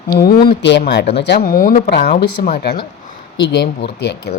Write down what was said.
3 ടേമായിട്ടെന്ന് വെച്ചാൽ 3 പ്രാവശ്യമായിട്ടാണ് ഈ ഗെയിം പൂർത്തിയാക്കിയത്.